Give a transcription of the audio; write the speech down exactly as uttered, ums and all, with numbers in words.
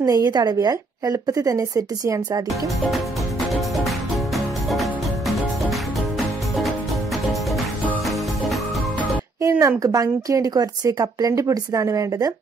നെയ്യ് തടവിയാൽ എളുപ്പത്തിൽ തന്നെ സെറ്റ് ചെയ്യാൻ സാധിക്കും. ഇനി നമുക്ക് ഭംഗിക്ക് വേണ്ടി കുറച്ച് കപ്പലണ്ടി പൊടിച്ചതാണ് വേണ്ടത്.